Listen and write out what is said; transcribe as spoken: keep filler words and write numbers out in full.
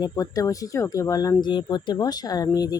পড়তে বসেছে, ওকে বললাম যে পড়তে বস, আর আমি এদিকে।